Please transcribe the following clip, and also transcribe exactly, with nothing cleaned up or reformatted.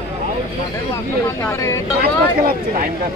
পাঁচ পাঁচ খেলাচ্ছে।